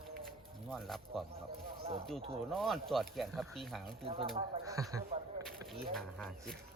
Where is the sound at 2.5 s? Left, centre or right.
Centre.